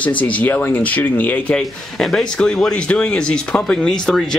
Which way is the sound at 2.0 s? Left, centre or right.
Centre.